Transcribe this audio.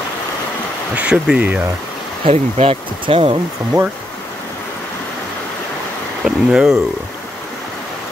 I should be heading back to town from work, but no.